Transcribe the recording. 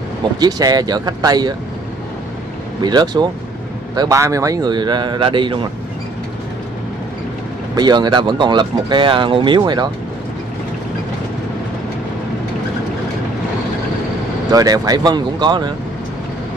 Một chiếc xe chở khách Tây á, bị rớt xuống, tới 30 mấy người ra đi luôn rồi. Bây giờ người ta vẫn còn lập một cái ngôi miếu ngay đó. Rồi đèo Hải Vân cũng có nữa.